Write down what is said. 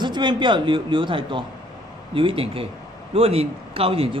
是这边不要留太多，留一点可以。如果你高一点就。